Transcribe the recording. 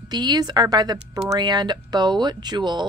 These are by the brand Bojewel.